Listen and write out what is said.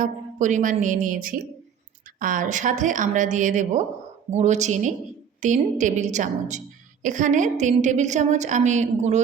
পরিমাণ নিয়ে নিয়েছি। আর সাথে আমরা দিয়ে দেব গুঁড়ো চিনি 3 টেবিল চামচ। এখানে 3 টেবিল চামচ আমি গুঁড়ো।